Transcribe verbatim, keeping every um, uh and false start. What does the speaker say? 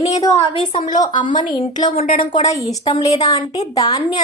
నేనేదో ఆవేశంలో అమ్మని ఇంట్లో ఉండడం కూడా ఇష్టం లేదా అంటే దాన్ని.